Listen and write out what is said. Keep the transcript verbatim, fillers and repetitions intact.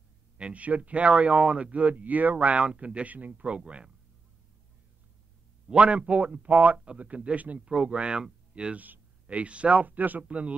and should carry on a good year-round conditioning program. One important part of the conditioning program is a self-disciplined.